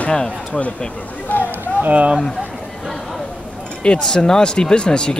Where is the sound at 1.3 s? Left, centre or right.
Left.